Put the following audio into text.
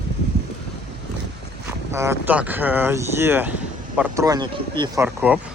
Так, є парктроніки і фаркоп.